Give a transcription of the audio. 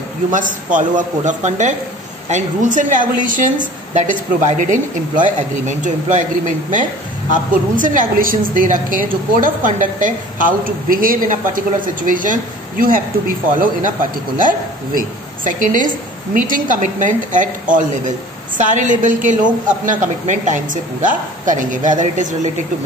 You must follow a code of conduct and rules and regulations that is provided in employee agreement. जो employee agreement में आपको rules and regulations दे रखे हैं, जो code of conduct है, how to behave in a particular situation, you have to be follow in a particular way. Second is meeting commitment at all level. सारे level के लोग अपना commitment time से पूरा करेंगे, whether it is related to.